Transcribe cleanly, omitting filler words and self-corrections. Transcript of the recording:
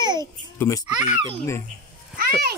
Domesticated na eh.